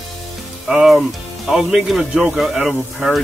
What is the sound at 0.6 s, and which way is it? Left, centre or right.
Speech, centre.